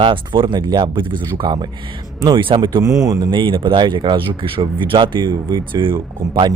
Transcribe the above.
Створена для битви з жуками. Ну і саме тому на неї нападають якраз жуки, щоб віджати в цю компанію.